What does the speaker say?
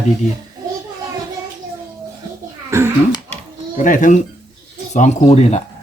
ดีๆ ก็ได้ทั้ง สองคู่นี่แหละ